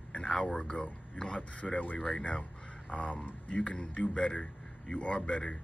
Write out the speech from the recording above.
an hour ago. You don't have to feel that way right now. You can do better. You are better.